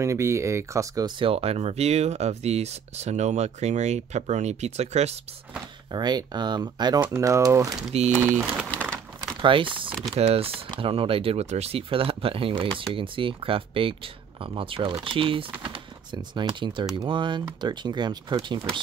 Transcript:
Going to be a Costco sale item review of these Sonoma Creamery pepperoni pizza crisps. All right, I don't know the price because I don't know what I did with the receipt for that, but anyways, you can see craft baked mozzarella cheese since 1931, 13 grams protein per